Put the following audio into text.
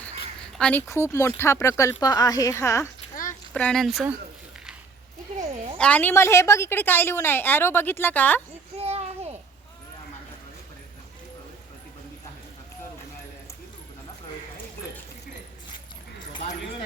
आणि खूप मोठा प्रकल्प आहे हा प्राण्यांचं. ॲनिमल, हे बघ इकडे काय लिहून आहे. ॲरो बघितला का? इकडे आहे.